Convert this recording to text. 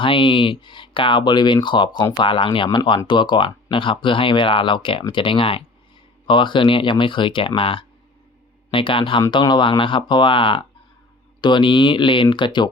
ให้กาวบริเวณขอบของฝาหลังเนี่ยมันอ่อนตัวก่อนนะครับ เพื่อให้เวลาเราแกะมันจะได้ง่าย เพราะว่าเครื่องนี้ยังไม่เคยแกะมา ในการทำต้องระวังนะครับ เพราะว่า ตัวนี้เลนกระจก